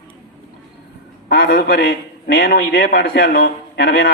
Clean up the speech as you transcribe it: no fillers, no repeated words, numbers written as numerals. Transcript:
ఆ తదుపరి నేను ఇదే పాఠశాలలో 84.